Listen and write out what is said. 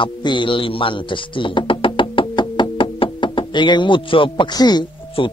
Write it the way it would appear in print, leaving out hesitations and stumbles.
Api liman desti. Ingkang muja peksi.